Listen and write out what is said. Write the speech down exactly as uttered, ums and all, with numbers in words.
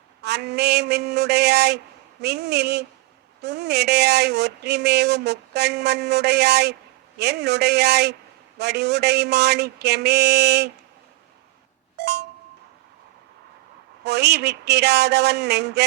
அன்னே மின்னுடையாய் மின்னில் துன்னிடையாய் ஒற்றி மேவு முக்கண் மன்னுடையாய் என்னுடையாய் வடிவுடை மாணிக்கமே. பொய் விட்டிடாதவன் நெஞ்ச.